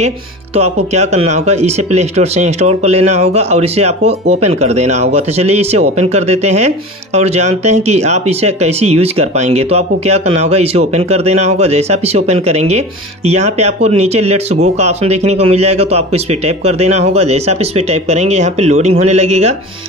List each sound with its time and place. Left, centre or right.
0.6 s speech: right